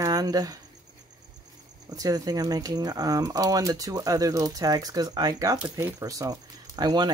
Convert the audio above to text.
And what's the other thing I'm making? Oh, and the two other little tags, because I got the paper, so I want to